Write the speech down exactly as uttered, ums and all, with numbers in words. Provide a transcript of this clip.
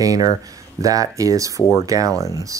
Container. That is four gallons.